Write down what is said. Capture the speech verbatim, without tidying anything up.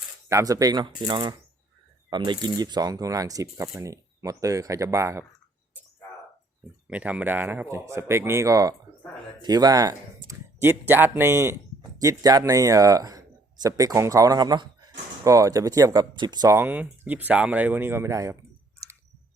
ตามสเปคเนาะพี่น้องเนาะ ปั๊มไดกินยี่สิบสองช่วงล่างสิบครับคันนี้มอเตอร์ใครจะบ้าครับ ไม่ธรรมดานะครับนี่สเปคนี้ก็ ถือว่า จิตจัดในจิตจัดในเอ่อสเปคของเขานะครับเนาะ ก็จะไปเทียบกับ สิบสอง ยี่สิบสาม อะไรพวกนี้ก็ไม่ได้ครับ